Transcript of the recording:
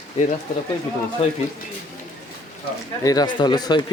এই রাস্তাটা কয় ফিট হবে? 6 ফিট। এই রাস্তা হলো 6 ফিট।